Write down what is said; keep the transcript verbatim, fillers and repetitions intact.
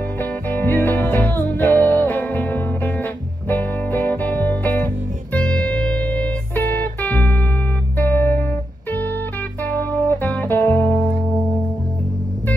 You know.